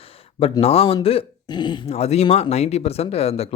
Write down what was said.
But நான் வந்து அதிகமாக 90% அந்த.